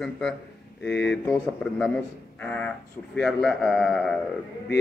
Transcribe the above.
Todos aprendamos a surfearla a